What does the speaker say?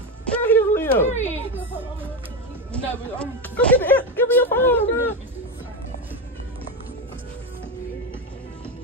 Yeah, he's Leo. Period. No, but Go get it. Give me your phone, girl.